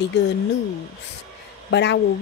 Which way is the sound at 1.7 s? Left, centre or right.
Left.